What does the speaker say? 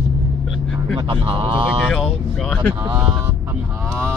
咁啊，蹬下，做得幾好，唔該。蹬下，蹬下。